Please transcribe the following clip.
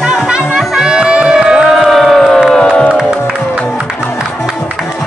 とうございました。